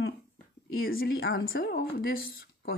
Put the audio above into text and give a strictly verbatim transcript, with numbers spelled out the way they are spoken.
easily answer of this question.